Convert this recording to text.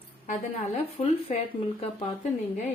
அதனால full fat Milkha பார்த்து நீங்க